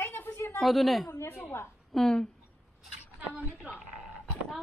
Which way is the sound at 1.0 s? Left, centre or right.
Left.